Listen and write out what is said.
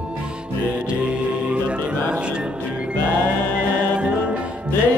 The day that they marched into battle, they